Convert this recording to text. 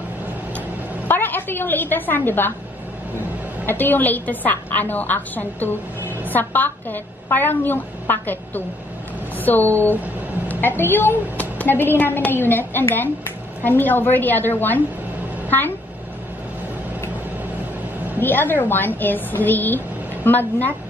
Parang ito yung latest, Han, di ba? Ito yung latest sa ano, Action 2. Sa Pocket, parang yung Pocket 2. So, ito yung nabili namin na unit. And then, hand me over the other one. Han? The other one is the magnet.